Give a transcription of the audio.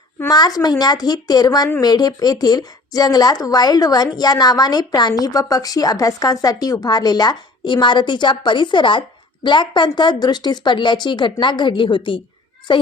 मार्च महिन्यातही तेरवण मेढे येथील जंगलात वाईल्ड वन या नावाने प्राणी व पक्षी अभ्यासकांसाठी उभारलेल्या इमारतीच्या परिसरात ब्लॅक पॅन्थर दृष्टीस पडल्याची घटना घडली होती.